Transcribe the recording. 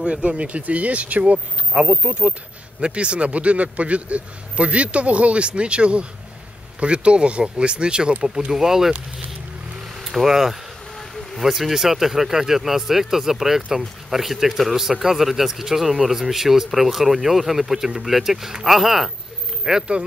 Домики те есть чего. А вот тут вот написано: будинок повітового лісничого побудували в 80-х роках 19 века за проектом архітектора Русака. За радянських часів розміщились правоохоронні органи, потім бібліотека. Ага, это.